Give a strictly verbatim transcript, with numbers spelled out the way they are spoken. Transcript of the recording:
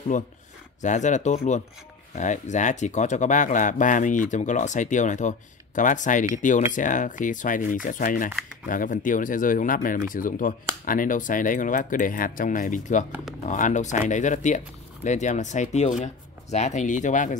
Luôn. Giá rất là tốt luôn. Đấy, giá chỉ có cho các bác là ba mươi nghìn cho một cái lọ xay tiêu này thôi. Các bác xay thì cái tiêu nó sẽ, khi xoay thì mình sẽ xoay như này, và cái phần tiêu nó sẽ rơi xuống nắp này là mình sử dụng thôi. Ăn đến đâu xay đấy, còn các bác cứ để hạt trong này bình thường. Đó, ăn đâu xay đấy rất là tiện. Lên cho em là xay tiêu nhá. Giá thanh lý cho bác.